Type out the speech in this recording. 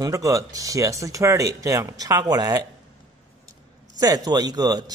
从这个铁丝圈里这样插过来，再做一个。